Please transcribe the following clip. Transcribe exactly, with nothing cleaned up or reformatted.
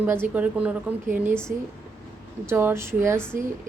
বাজি করে কোনো রকম খেয়ে নিয়েছি। জ্বর, শুয়ে আছি।